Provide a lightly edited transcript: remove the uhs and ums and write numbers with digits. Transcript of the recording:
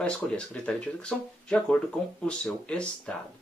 Vai escolher a Secretaria de Educação de acordo com o seu estado.